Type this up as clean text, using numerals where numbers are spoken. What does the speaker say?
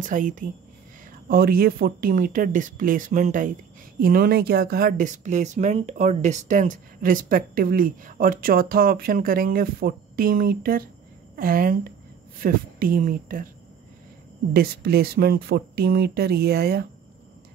आई थी और ये 40 मीटर डिस्प्लेसमेंट आई थी। इन्होंने क्या कहा, डिस्प्लेसमेंट और डिस्टेंस रिस्पेक्टिवली, और चौथा ऑप्शन करेंगे 40 metre and 50 metre. Displacement 40 metre ये आया।